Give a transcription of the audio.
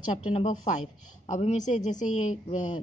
Chapter number 5। अब हम इसे जैसे ये।